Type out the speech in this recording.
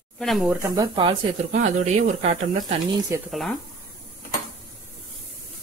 இப்போ நம்ம ஒரு டம்ளர் பால் சேர்த்துருக்கோம். அதோடய ஒரு 1/4 டம்ளர் தண்ணியும் சேர்த்துக்கலாம்.